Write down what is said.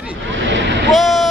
Whoa!